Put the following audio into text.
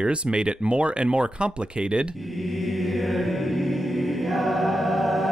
Made it more and more complicated.